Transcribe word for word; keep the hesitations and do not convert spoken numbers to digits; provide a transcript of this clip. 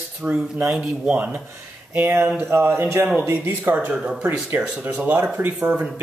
Through ninety-one. And uh, in general, the, these cards are, are pretty scarce, so there's a lot of pretty fervent